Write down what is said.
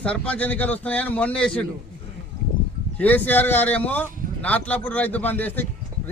సర్పంచ్ ఎన్నికలు వస్తున్నాయని మొన్న వేసిండు. కేసీఆర్ గారేమో నాట్లప్పుడు రైతు బంద్ వేస్తే.